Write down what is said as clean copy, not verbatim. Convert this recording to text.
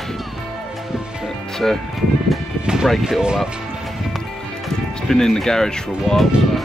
But break it all up. It's been in the garage for a while, so.